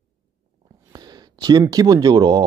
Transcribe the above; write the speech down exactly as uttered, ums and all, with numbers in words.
지금 기본적으로.